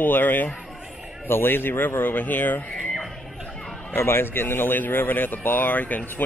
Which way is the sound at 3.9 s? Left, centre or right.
Left.